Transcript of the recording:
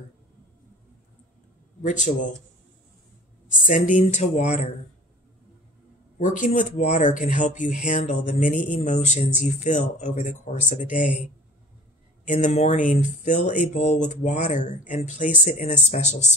Ritual. Sending to water. Working with water can help you handle the many emotions you feel over the course of a day. In the morning, fill a bowl with water and place it in a special